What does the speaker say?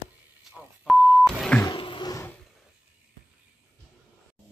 Oh, fuck.